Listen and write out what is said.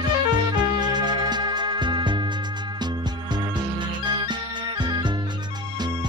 (no speech)